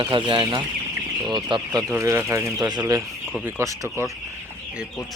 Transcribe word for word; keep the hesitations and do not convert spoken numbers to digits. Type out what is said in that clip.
রাখা যায় না, তো তাপটা ধরে রাখা কিন্তু আসলে খুবই কষ্টকর। এই প্রচুর।